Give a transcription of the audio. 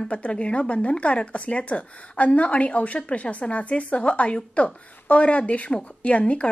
प्रमाणपत्र घेणं बंधनकारक असल्याचं अन्न आणि औषध प्रशासनाचे सह आयुक्त अ. रा. देशमुख यांनी.